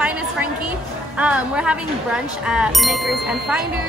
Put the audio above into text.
Finest Frankie. We're having brunch at Makers and Finders.